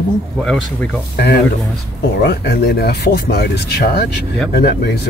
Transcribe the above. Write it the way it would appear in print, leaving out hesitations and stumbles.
What else have we got? And mode-wise? All right, and then our fourth mode is charge. Yep. And that means